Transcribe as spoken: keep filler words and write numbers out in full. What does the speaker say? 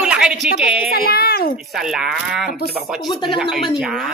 Laki ng chicken. Tapos isa lang. Isa lang. Tapos pumunta lang ng Manila.